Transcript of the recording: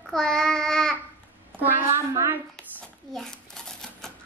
Koala. Koala Mart. Iya.